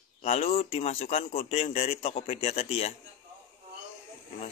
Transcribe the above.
Lalu dimasukkan kode yang dari Tokopedia tadi ya.